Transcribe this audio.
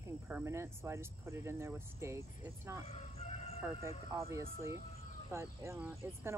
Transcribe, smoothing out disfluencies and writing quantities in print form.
Permanent, so I just put it in there with stakes. It's not perfect, obviously, but it's gonna